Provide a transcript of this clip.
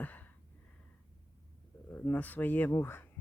На своєму.